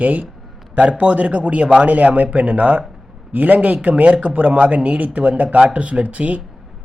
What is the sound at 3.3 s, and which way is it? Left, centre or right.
A man's voice, right.